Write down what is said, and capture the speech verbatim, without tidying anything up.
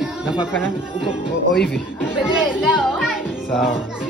Nafaa kufanya huko o- o hivi. Leo. Sawa.